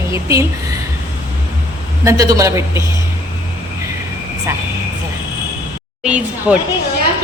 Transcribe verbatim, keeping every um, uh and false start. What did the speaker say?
येतील, नंतर तुम्हाला भेटते. चालेल, चला. Please.